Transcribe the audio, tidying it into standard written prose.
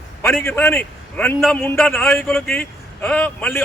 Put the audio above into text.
పనికి రాని రండ ముండ నాయకులకి మళ్ళీ.